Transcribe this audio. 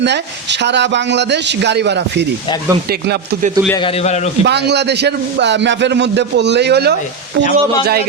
নেয়, সারা বাংলাদেশ গাড়ি ভাড়া ফ্রি। একদম টেকনাফ টু তেতুলিয়া গাড়ি ভাড়া রকিব ভাই। বাংলাদেশের ম্যাপের মধ্যে পড়লেই হলো পুরো জায়গা।